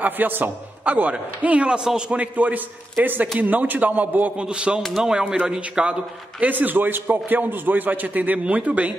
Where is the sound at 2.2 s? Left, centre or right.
Right.